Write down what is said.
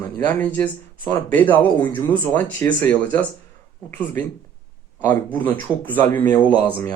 İlerleyeceğiz. Sonra bedava oyuncumuz olan Chiesa'yı alacağız. 30 bin. Abi buradan çok güzel bir MO lazım ya.